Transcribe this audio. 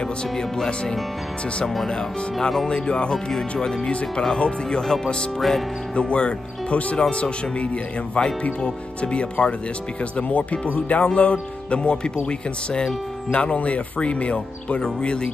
Able to be a blessing to someone else. Not only do I hope you enjoy the music, but I hope that you'll help us spread the word. Post it on social media. Invite people to be a part of this, because the more people who download, the more people we can send not only a free meal, but a really